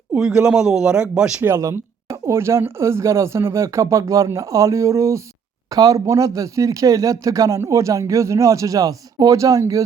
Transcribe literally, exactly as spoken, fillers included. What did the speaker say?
Uygulamalı olarak başlayalım. Ocağın ızgarasını ve kapaklarını alıyoruz. Karbonat ve sirke ile tıkanan ocağın gözünü açacağız. Ocağın gözü